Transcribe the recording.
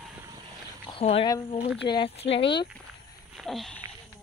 ଖରା ବି ବହୁତ ଜୋରେ ଆସିଲାଣି।